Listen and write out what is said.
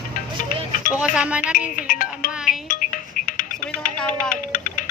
So kasama namin si Lolo Amay. So may tumatawag.